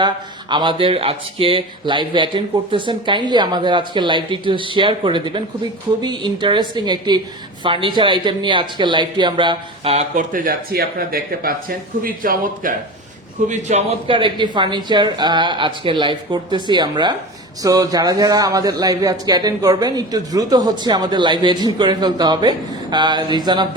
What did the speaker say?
আমাদের আজকে লাইভে অ্যাটেন্ড করতেছেন, কাইন্ডলি আমাদের আজকে লাইভটি একটু শেয়ার করে দিবেন। খুবই খুবই ইন্টারেস্টিং একটি ফার্নিচার আইটেম নিয়ে আজকে লাইভটি আমরা করতে যাচ্ছি। আপনারা দেখতে পাচ্ছেন খুবই চমৎকার, খুবই চমৎকার একটি ফার্নিচার আজকে লাইভ করতেছি আমরা। সো যারা যারা আমাদের লাইভে আজকে অ্যাটেন্ড করবেন, একটু দ্রুত হচ্ছে আমাদের লাইভে অ্যাটেন্ড করে ফেলতে হবে। Reason of